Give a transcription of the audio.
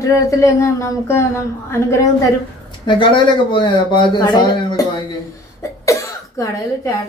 തരത്തിലങ്ങ് നമുക്ക് അനുഗ്രഹം തരും. ഞാൻ കടയിലൊക്കെ പോകുന്ന സാധനങ്ങളൊക്കെ വാങ്ങിക്കാൻ. കടയിൽ ചേട്ടൻ.